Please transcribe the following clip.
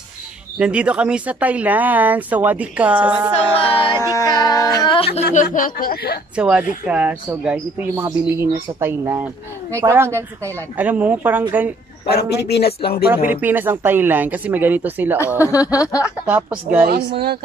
Nandito kami sa Thailand, Sawadika. Sawadika! Sawadika. So guys, ito yung mga bilihin niya sa Thailand. Parang, May crocodile sa Thailand. Alam mo, parang Pilipinas lang din. Parang Pilipinas ang Thailand kasi may ganito sila, oh. Tapos guys, Ang mga